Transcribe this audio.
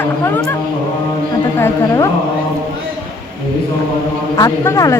हळू ना. आता काय करावं? आत ना घालायचं.